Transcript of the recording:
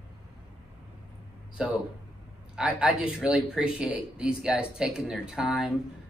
So I just really appreciate these guys taking their time.